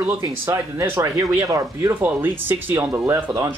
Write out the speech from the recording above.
Looking sight than this right here. We have our beautiful Elite 60 on the left with Andre.